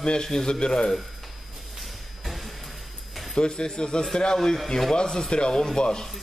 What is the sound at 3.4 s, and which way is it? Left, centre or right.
A man's voice, left.